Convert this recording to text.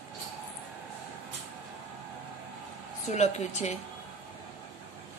શું લખ્યું છે?